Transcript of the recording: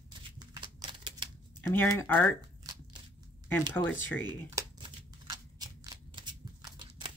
I'm hearing art and poetry.